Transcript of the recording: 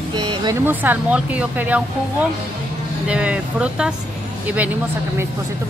Que venimos al mall, que yo quería un jugo de frutas y venimos a que mi esposito